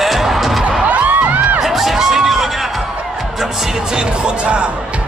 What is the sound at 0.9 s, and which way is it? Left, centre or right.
Crowd, right.